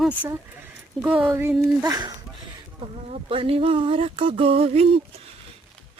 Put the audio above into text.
Govinda ಪಾಪ ನಿವಾರಕ Govinda.